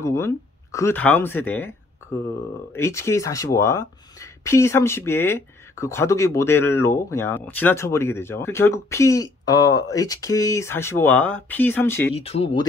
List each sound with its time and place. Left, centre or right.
0.0 s speech: centre
2.7 s speech: centre
12.2 s speech: left